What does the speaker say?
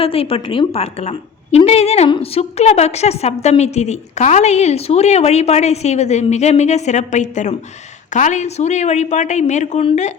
பற்றியும் பார்க்கலாம். இன்றைய தினம் சுக்லபக்ஷ சப்தமி திதி. காலையில் சூரிய வழிபாடை செய்வது மிக மிக சிறப்பை தரும். காலையில் சூரிய வழிபாட்டை மேற்கொண்டு